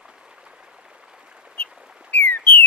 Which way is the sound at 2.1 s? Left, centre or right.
Left.